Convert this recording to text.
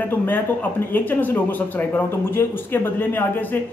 तो मैं तो अपने एक चैनल से लोगों को सब्सक्राइब कर रहा हूँ, तो मुझे उसके बदले में आगे से।